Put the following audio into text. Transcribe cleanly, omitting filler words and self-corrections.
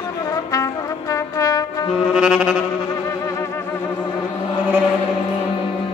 (no speech)